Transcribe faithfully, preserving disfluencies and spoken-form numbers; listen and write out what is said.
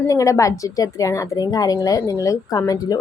നിങ്ങളുടെ ബഡ്ജറ്റ് എത്രയാണ്, അത്രയും കാര്യങ്ങൾ നിങ്ങൾ കമൻറ്റിൽ.